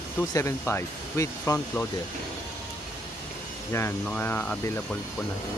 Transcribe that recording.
275 with front loader. Yan, mga available po natin.